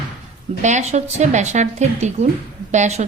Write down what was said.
ব্যাস হচ্ছে ব্যাসার্ধের দ্বিগুণ, ব্যাস।